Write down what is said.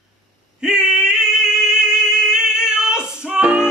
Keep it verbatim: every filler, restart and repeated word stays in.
Io sono.